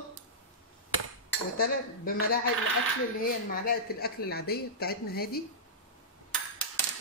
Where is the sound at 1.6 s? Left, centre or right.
Left.